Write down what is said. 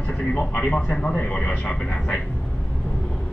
設備もありませんのでご了承ください。